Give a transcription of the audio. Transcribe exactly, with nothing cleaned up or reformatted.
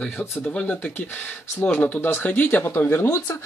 Довольно-таки сложно туда сходить, а потом вернуться.